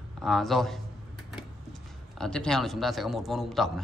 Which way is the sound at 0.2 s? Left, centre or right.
Centre.